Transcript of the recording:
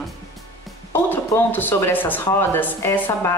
Outro ponto sobre essas rodas é essa base.